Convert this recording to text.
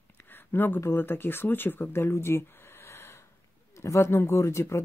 Много было таких случаев, когда люди в одном городе